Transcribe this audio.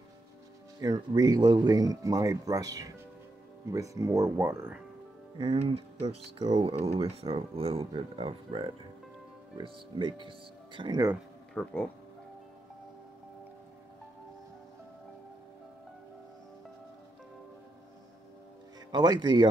And reloading my brush with more water. And let's go with a little bit of red, which makes kind of purple. I like the